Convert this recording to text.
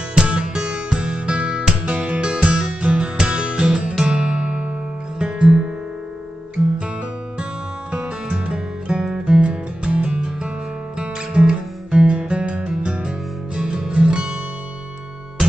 (no speech)